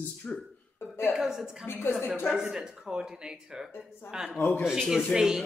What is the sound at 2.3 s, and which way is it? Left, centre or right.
A woman's voice, centre.